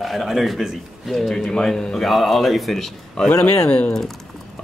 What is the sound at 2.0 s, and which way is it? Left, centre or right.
Speech, centre.